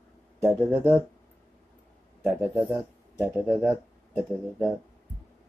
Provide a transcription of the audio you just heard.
Da da da da da da da da da da da da da da da.